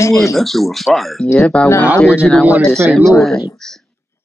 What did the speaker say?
That shit was fire. Yep, I went there and I went to St. Louis. Flags.